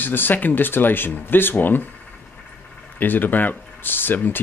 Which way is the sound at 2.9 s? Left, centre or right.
Left.